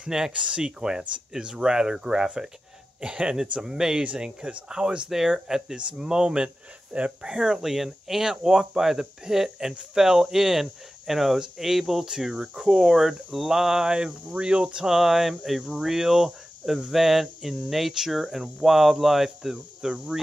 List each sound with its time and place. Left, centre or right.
0.0 s speech: centre
4.2 s speech: right
7.6 s speech: centre; by 14.9 s right
14.9 s speech: centre